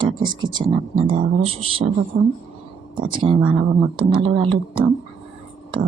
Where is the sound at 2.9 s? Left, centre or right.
Centre.